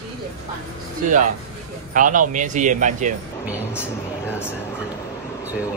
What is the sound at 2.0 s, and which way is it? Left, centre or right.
Speech, right.